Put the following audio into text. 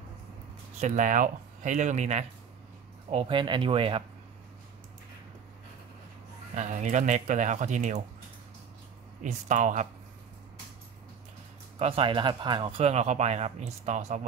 เสร็จแล้วให้เลือกตรงนี้นะ Open Anyway ครับ อย่างนี้ก็ next ไปเลยครับ continue install ครับ ก็ใส่รหัสผ่านของเครื่องเราเข้าไปครับ install software.